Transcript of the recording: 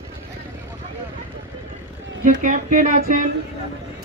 যে ক্যাপ্টেন আছেন।